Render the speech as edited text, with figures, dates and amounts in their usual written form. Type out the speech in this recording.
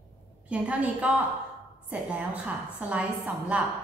เพียงเท่านี้ก็เสร็จแล้วค่ะ สไลด์สำหรับ